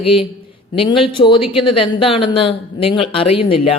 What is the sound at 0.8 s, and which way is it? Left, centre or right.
Speech, centre.